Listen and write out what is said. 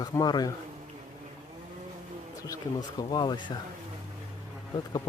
Хмарою. Трошки воно сховалося. Ну, така.